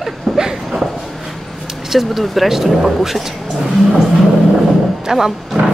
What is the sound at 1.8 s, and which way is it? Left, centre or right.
Speech, centre.